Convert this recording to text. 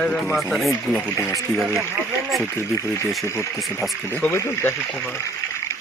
পুঁটি মাছ, অনেকগুলো পুঁটি মাছ কিভাবে স্রোতের বিপরীতে এসে পড়তেছে বাস্কেটে।